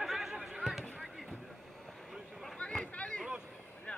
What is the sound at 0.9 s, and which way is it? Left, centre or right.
Basketball bounce, centre.